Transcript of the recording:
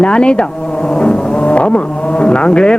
நானே தான். ஆமா, நாங்களே.